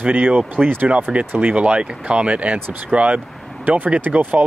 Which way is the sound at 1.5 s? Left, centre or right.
Right.